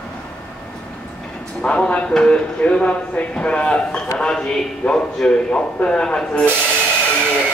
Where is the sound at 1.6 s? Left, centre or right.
Centre.